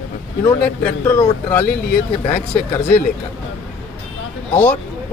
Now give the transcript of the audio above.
इन्होंने ट्रैक्टर और ट्राली लिए थे बैंक से कर्जे लेकर और।